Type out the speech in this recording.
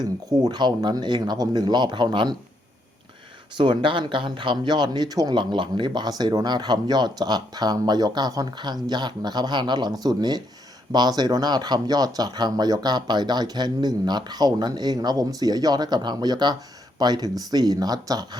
1 คู่เท่านั้นเองนะผม 1 รอบเท่านั้น ส่วนด้านการทำยอดนี้ช่วงหลังๆนี้บาร์เซโลนาทำยอดจากทางมายอร์กาค่อนข้างยากนะครับ5นัดหลังสุดนี้บาร์เซโลนาทำยอดจากทางมายอร์กาไปได้แค่ 1 นัดเท่านั้นเองนะผมเสียยอดให้กับทางมายอร์กาไปถึง 4 นัดจาก